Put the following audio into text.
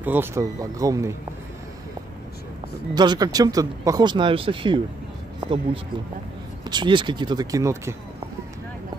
Просто огромный. Даже как чем-то похож на Айю Софию стамбульскую. Есть какие-то такие нотки.